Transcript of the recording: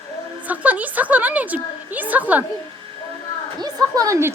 Saklan, iyi saklan anneciğim. İyi saklan. İyi saklan anneciğim.